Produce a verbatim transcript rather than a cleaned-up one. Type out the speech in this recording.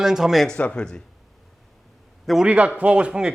점의 x좌표지. 근데 우리가 구하고 싶은 게.